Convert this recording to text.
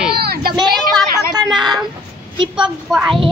मेरे पापा का नाम दीपक भाई।